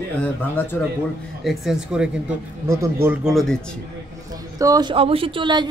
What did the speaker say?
ভাঙাচোরা gold exchange করে কিন্তু নতুন গোল্ডগুলো দিচ্ছি। তো অবশ্যই চলে আসবেন।